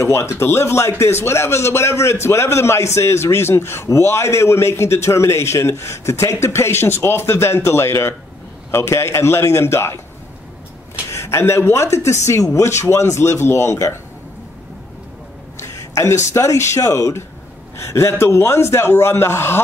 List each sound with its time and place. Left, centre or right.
0.0 s a man's voice: left
11.1 s a man's voice: left
15.6 s a man's voice: left